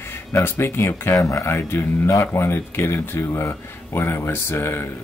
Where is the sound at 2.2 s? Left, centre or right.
Left.